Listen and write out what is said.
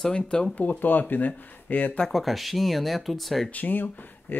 Então, pô, top, né? Tá com a caixinha, né? Tudo certinho.